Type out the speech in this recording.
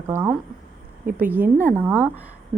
பார்க்கலாம். இப்போ என்னென்னா,